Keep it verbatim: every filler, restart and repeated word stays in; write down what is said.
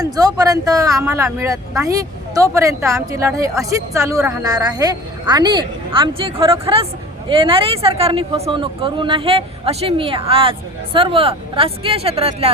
जोपर्यंत आम्हाला मिळत नाही तोपर्यंत आमची लढाई अशीच चालू राहणार आहे आणि आमची खरोखरच येणाऱ्याही सरकारने फसवणूक करू नये अशी मी आज सर्व राजकीय क्षेत्रातल्या.